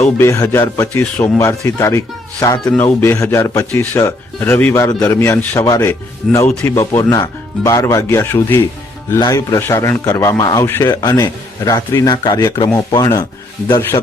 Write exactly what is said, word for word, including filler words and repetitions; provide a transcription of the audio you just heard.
બે હજાર પચીસ સોમવારથી તારીખ સાત નવ બે હજાર પચીસ રવિવાર દરમિયાન સવારે નવથી બપોરના બાર વાગ્યા સુધી લાઈવ પ્રસારણ કરવામાં આવશે અને રાત્રિના કાર્યક્રમો પણ દર્શક.